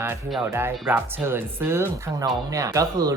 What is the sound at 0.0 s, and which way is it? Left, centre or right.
Speech, centre.